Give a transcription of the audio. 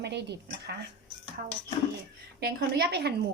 ไม่ได้ดิบนะคะเข้าโอเคเดี๋ยวขออนุญาตไปหั่นหมู